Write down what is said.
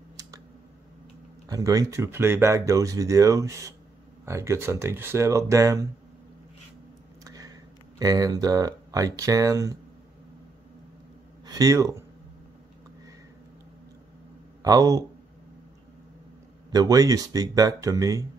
I'm going to play back those videos. I got something to say about them. And I can feel how the way you speak back to me.